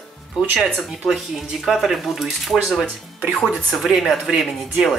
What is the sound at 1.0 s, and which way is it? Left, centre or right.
A man's voice, centre.